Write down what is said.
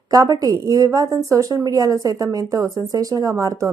కాబట్టి ఈ వివాదం సోషల్ మీడియాలో సైతం ఎంతో సెన్సేషనల్గా మారుతోంది.